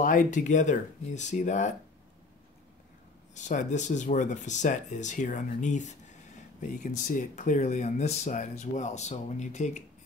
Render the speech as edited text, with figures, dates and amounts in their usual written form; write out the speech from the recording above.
Slide together. You see that? Side, this is where the facet is here underneath, but you can see it clearly on this side as well. So when you take